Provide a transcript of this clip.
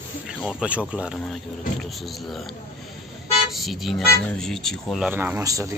Orqa choklari mana ko'rib turibsizlar. Сиденья ni уже чехол larini almashtirdik.